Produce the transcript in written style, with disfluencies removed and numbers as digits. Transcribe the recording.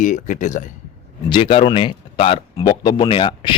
কেটে যায়, যে কারণে তার বক্তব্য নেওয়া।